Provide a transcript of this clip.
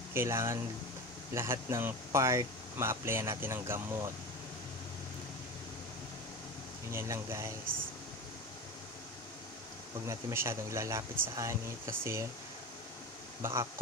Kailangan lahat ng part ma-applyan natin ng gamot. Ganyan lang guys. Huwag natin masyadong ilalapit sa anit kasi baka.